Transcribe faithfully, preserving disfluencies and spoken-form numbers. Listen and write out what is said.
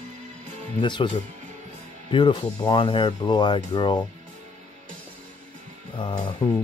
And this was a beautiful blonde-haired, blue-eyed girl uh, who